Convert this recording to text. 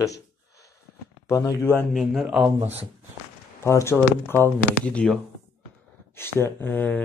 Bana güvenmeyenler almasın. Parçalarım kalmıyor, gidiyor. İşte.